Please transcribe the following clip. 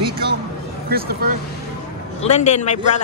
Nico, Christopher, Lyndon, my brother.